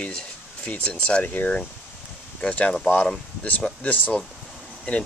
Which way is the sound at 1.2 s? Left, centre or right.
Left.